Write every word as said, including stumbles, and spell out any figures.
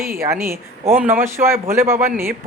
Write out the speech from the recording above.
आणि ओम नमः शिवाय भोलेबाबांनी.